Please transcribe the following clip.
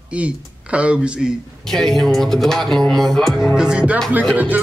Eat. Homies eat. K, he don't want the Glock no more. Cause he definitely could have just.